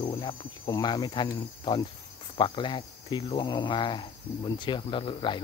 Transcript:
ดูนะผมมาไม่ทันตอนฝักแรกที่ล่วงลงมาบนเชือกแล้วไหล